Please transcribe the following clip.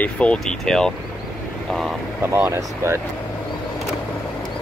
A full detail, if I'm honest, but.